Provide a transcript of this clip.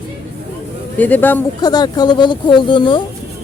Dedi ben bu kadar kalabalık olduğunu.